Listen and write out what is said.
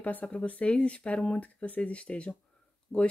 Passar para vocês, espero muito que vocês estejam gostando.